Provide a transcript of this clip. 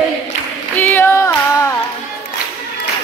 Iyo.